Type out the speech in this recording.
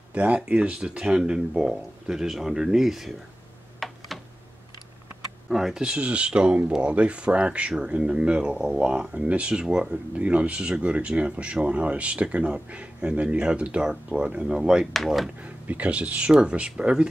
That is the tendon ball that is underneath here. All right, this is a stone ball. They fracture in the middle a lot, and this is what, you know, this is a good example showing how it's sticking up, and then you have the dark blood and the light blood because it's serviced, but everything.